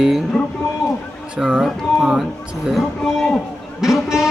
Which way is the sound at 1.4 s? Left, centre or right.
Centre.